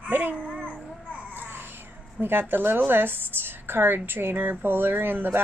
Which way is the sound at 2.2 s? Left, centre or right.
Right.